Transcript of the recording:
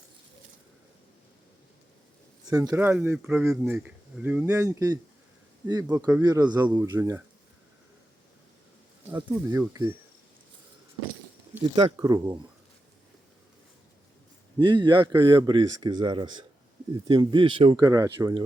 Центральний провідник рівненький і бокові розгалудження. А тут гілки. І так кругом. Ніякої обрізки зараз. І тим більше укорачування.